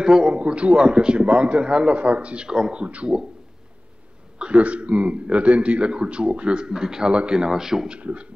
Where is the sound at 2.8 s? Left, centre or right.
Right.